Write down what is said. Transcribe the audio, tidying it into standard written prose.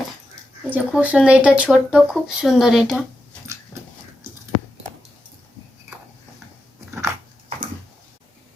এই যে খুব সুন্দর, এটা ছোট্ট, খুব সুন্দর এটা।